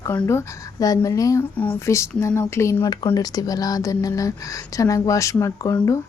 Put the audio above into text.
ಅದಾದಮೇಲೆ ಫಿಶ್ನ ನಾವು ಕ್ಲೀನ್ ಮಾಡ್ಕೊಂಡಿರ್ತೀವಲ್ಲ, ಅದನ್ನೆಲ್ಲ ಚೆನ್ನಾಗಿ ವಾಶ್ ಮಾಡಿಕೊಂಡು.